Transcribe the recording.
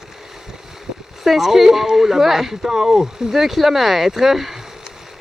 C'est inscrit. En haut, là-bas, ouais. Tout en haut. 2 kilomètres.